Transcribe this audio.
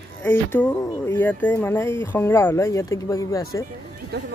এইটো ইয়াতে মানে এই সংগ্ৰহালয়, ইয়াতে কিবা কিবি আছে।